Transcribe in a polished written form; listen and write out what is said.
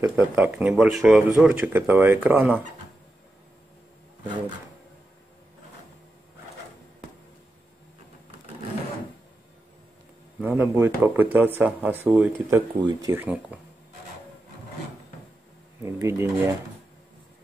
Это так, небольшой обзорчик этого экрана. Вот. Надо будет попытаться освоить и такую технику видения.